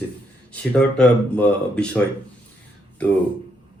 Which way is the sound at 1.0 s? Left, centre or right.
Centre.